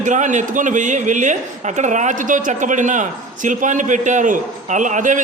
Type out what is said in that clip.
విగ్రహాన్ని ఎత్తుకొని వెళ్ళి అక్కడ రాతితో చెక్కబడిన శిల్పాన్ని పెట్టారు. అదే.